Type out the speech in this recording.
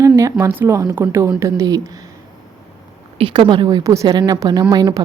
అనన్య మనసులో అనుకుంటూ ఉంటుంది. ఇక మరోవైపు శరణ్య పనమ్మాయిని.